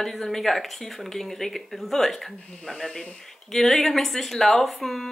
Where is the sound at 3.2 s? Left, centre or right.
Centre.